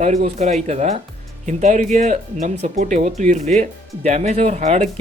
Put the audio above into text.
ಇಂಥವ್ರಿಗೋಸ್ಕರ ಐತದ. ಇಂಥವ್ರಿಗೆ ನಮ್ಮ ಸಪೋರ್ಟ್ ಯಾವತ್ತೂ ಇರಲಿ. ದ್ಯಾಮೇಶ್ ಅವ್ರ ಹಾಡು.